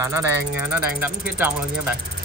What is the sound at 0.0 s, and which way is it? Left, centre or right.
Speech, centre.